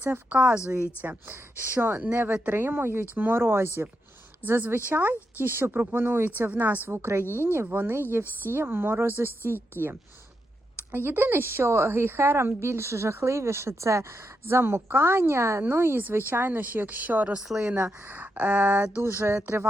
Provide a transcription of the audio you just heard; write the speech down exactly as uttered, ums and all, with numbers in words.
Це вказується, що не витримують морозів. Зазвичай ті, що пропонуються в нас в Україні, вони є всі морозостійкі. Єдине, що гейхерам більш жахливіше, це замокання. Ну і, звичайно, що якщо рослина е, дуже тривало